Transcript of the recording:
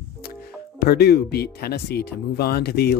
Purdue beat Tennessee to move on to the